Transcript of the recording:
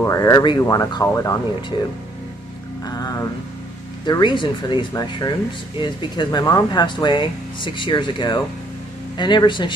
Or whatever you want to call it on YouTube. The reason for these mushrooms is because my mom passed away 6 years ago, and ever since